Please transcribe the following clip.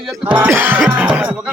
ఒక.